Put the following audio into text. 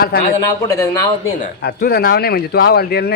माझं नाव कुठं? त्याचं नावच नाही ना. तुझं नाव नाही म्हणजे तू अहवाल दिला नाही.